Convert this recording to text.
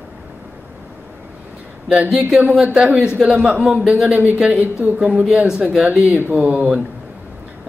Dan jika mengetahui segala makmum dengan demikian itu kemudian sekalipun.